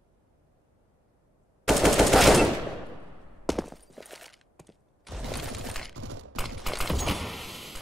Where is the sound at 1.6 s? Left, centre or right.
Centre.